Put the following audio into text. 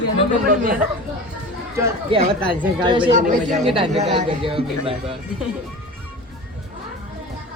કે હવે તાનસેન ખાવી પડશે, નહીં મજા આવે. કે તાનસેન ખાવી પડશે, હવે.